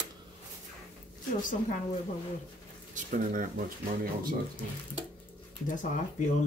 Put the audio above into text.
Feel some kind of way about what? Spending that much money on something. That's how I feel.